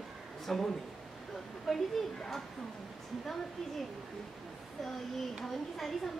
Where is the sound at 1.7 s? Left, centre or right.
Centre.